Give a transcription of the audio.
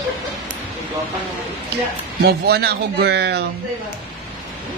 Move on na ako, girl.